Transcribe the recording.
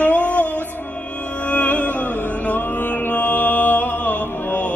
Sfânt.